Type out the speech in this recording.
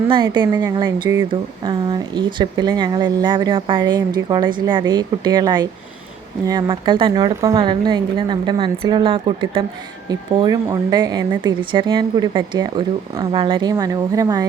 നന്നായിട്ട് തന്നെ ഞങ്ങൾ എൻജോയ് ചെയ്തു. ഈ ട്രിപ്പിൽ ഞങ്ങളെല്ലാവരും ആ പഴയ MG കോളേജിലെ അതേ കുട്ടികളായി. മക്കൾ തന്നോടൊപ്പം വളർന്നുവെങ്കിലും നമ്മുടെ മനസ്സിലുള്ള ആ കുട്ടിത്തം ഇപ്പോഴും ഉണ്ട് എന്ന് തിരിച്ചറിയാൻ കൂടി പറ്റിയ ഒരു വളരെ മനോഹരമായ.